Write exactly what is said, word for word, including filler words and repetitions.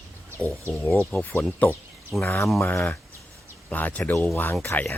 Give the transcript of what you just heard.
โอ้โห พอฝนตกน้ำมา ปลาชะโดวางไข่ฮะ